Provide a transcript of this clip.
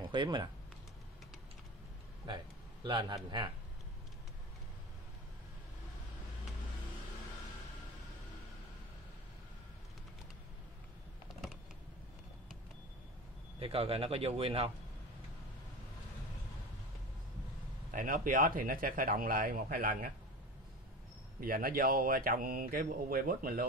Phím rồi nè. Đây, lên hình ha. Để coi coi nó có vô win không. Tại nó BIOS thì nó sẽ khởi động lại một hai lần á. Bây giờ nó vô trong cái USB boot mình luôn.